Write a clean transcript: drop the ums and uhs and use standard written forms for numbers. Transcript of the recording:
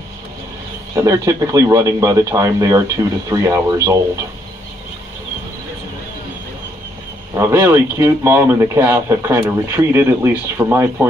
And they're typically running by the time they are 2 to 3 hours old. Now, very cute. Mom and the calf have kind of retreated, at least from my point.